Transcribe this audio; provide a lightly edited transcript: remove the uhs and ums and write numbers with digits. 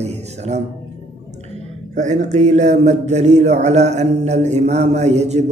السلام. فإن قيل ما الدليل على أن الإمام يجب